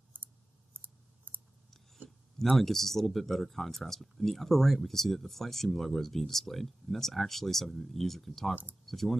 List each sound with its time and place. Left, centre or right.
0.8 s scissors: right
2.0 s speech: centre